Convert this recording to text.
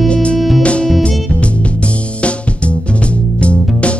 (no speech)